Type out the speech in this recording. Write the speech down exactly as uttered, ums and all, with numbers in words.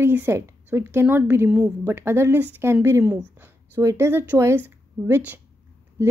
Preset, so it cannot be removed, but other lists can be removed. So it is a choice which